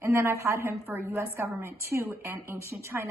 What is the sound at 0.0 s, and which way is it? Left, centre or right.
A woman's voice, right.